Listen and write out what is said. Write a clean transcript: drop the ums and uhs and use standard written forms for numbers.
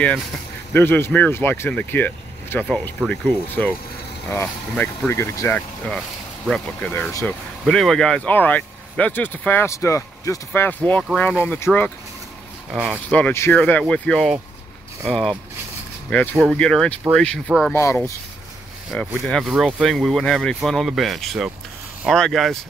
There's those mirrors like's in the kit, which I thought was pretty cool. So we make a pretty good exact replica there. So, but anyway, guys, all right, that's just a fast walk around on the truck. Just thought I'd share that with y'all. That's where we get our inspiration for our models. If we didn't have the real thing, we wouldn't have any fun on the bench. So, all right, guys.